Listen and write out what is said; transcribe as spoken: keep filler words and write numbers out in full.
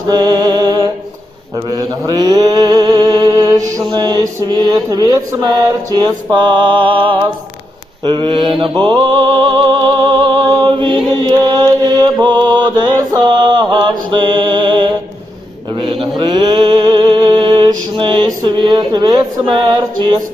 Він грішний світ від смерті спас. Він був, він є і буде завжди. Він грішний світ від смерті.